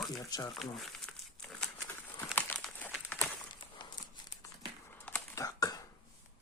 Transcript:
Я чаркнув. Так.